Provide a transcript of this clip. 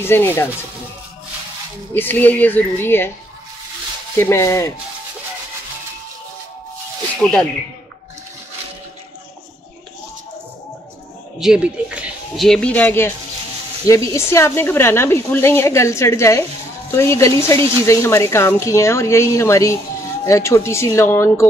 चीज़ें नहीं डाल सकती, इसलिए ये ज़रूरी है कि मैं इसको डालूँ। ये भी देख लें, ये भी रह गया, ये भी। इससे आपने घबराना बिल्कुल नहीं है, गल सड़ जाए तो ये गली सड़ी चीज़ें ही हमारे काम की हैं और यही हमारी छोटी सी लॉन को।